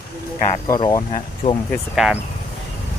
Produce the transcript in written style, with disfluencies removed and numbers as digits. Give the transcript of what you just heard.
อากาศก็ร้อนฮะช่วงเทศกาล